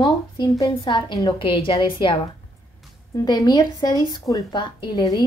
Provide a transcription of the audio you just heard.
Sin pensar en lo que ella deseaba. Demir se disculpa y le dice.